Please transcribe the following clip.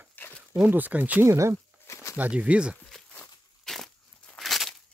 Um dos cantinhos, né? Da divisa.